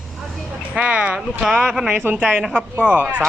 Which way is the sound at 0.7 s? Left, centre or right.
Centre.